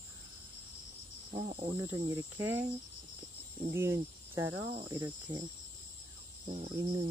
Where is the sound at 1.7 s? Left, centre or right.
Centre.